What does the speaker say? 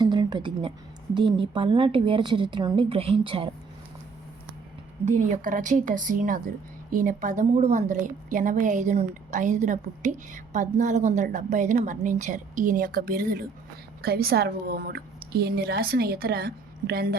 చంద్రుని ప్రతిజ్ఞ. దీన్ని పల్నాటి వీరచరిత్ర నుండి గ్రహించారు. దీని యొక్క రచయిత శ్రీనాథుడు. ఈయన 1385 నుండి 5న పుట్టి 1475న మరణించారు. ఈయన యొక్క బిరుదులు కవి సార్వభౌముడు. ఈయన్ని రాసిన ఇతర గ్రంథాలు.